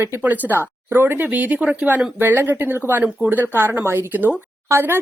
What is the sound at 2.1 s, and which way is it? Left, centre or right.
Speech, right.